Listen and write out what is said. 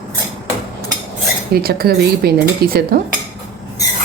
ఇది చక్కగా వేగిపోయిందండి, తీసేద్దాం.